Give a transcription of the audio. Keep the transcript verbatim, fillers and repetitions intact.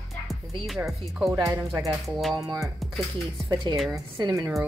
These are a few cold items I got for Walmart. Cookies for Tara, cinnamon rolls.